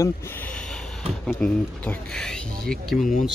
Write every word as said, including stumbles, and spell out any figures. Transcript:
Так, эки миң он.